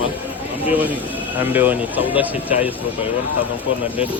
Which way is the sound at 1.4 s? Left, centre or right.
Centre.